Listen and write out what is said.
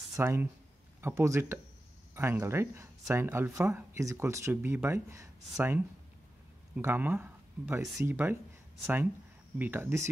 Sine opposite angle, right? Sine alpha is equals to B by sine gamma by C by sine beta. This.